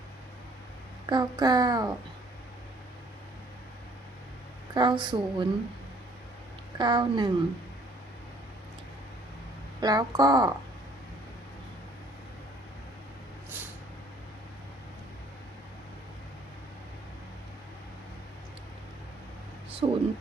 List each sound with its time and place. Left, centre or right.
1.0 s speech: centre
4.7 s a woman's voice: centre
6.7 s a woman's voice: centre
9.8 s speech: centre
19.8 s a woman's voice: right